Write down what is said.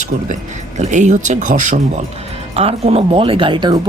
করবে। তাহলে এই হচ্ছে ঘর্ষণ বল। আর কোনো বল এই গাড়িটার উপর।